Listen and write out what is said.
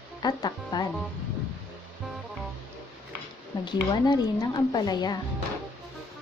At takpan. Maghiwa na rin ng ampalaya.